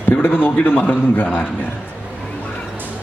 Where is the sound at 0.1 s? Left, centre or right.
Left.